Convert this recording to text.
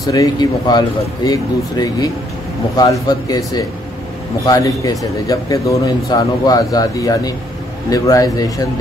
दूसरे की मुखालफत, एक दूसरे की मुखालफत कैसे, मुखालिफ कैसे थे, जबकि दोनों इंसानों को आज़ादी यानी लिबरलाइजेशन।